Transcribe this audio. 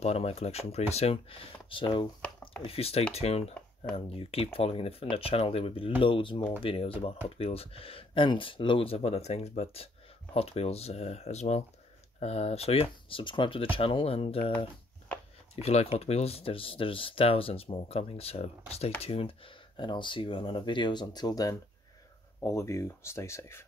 Part of my collection pretty soon. So if you stay tuned and you keep following the channel, there will be loads more videos about Hot Wheels and loads of other things, but Hot Wheels as well. So yeah, subscribe to the channel, and if you like Hot Wheels, there's thousands more coming, so stay tuned, and I'll see you in other videos. Until then, all of you stay safe.